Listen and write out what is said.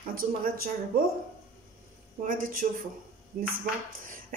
هانتوما غتجربوه وغادي تشوفوا. بالنسبة.